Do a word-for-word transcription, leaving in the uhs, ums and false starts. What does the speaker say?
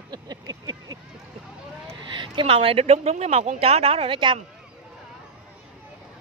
Cái màu này đúng đúng cái màu con chó đó rồi đó Trâm.